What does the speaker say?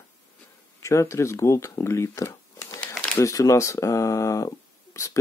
Chartreuse Gold Glitter. То есть у нас.